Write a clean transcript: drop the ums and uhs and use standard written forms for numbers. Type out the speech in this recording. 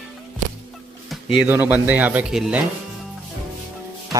ये दोनों बंदे यहाँ पे खेल रहे हैं।